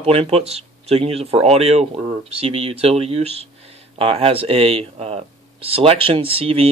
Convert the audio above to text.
Inputs, so you can use it for audio or CV utility use. It has a selection CV